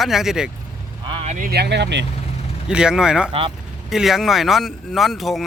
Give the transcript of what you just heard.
พันธุ์หยังที่เด็ก อันนี้เลี้ยงนะครับนี่ อีเหลียงหน่อยเนาะ ครับ อีเหลียงหน่อยนอนทง